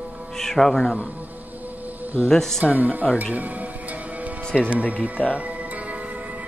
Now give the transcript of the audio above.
Shravanam. Listen, Arjun, says in the Gita.